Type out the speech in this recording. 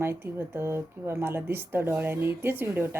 माहिती होतं किंवा मला दिसतं डोळ्याने तेच व्हिडिओ.